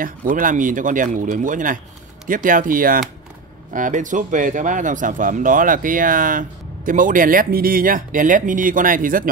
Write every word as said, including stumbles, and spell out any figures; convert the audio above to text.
bốn mươi lăm nghìn cho con đèn ngủ đuổi muỗi như này. Tiếp theo thì à, à, bên shop về cho bác dòng sản phẩm đó là cái à, cái mẫu đèn led mini nhá. Đèn led mini con này thì rất nhỏ.